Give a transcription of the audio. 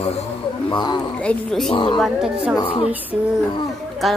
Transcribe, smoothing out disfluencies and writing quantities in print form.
Saya duduk sini, bantal dia sangat selesa. Kalau